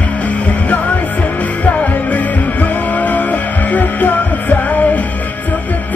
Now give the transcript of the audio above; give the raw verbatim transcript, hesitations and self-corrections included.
อย่างน้อยฉันได้เรียนรู้ และเข้าใจ ทุก